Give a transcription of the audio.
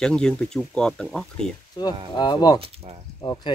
ចឹងយើងទៅជួបគាត់ទាំងអស់គ្នា។ សួរបង បាទ OK។